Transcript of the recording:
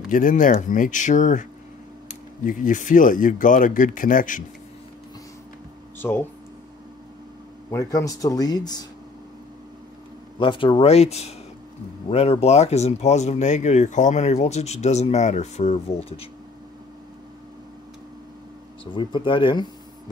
Get in there, make sure you feel it, you've got a good connection. So when it comes to leads, left or right, red or black is in positive, negative, your common or your voltage, it doesn't matter for voltage. So if we put that in,